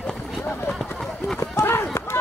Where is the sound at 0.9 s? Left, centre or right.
Centre.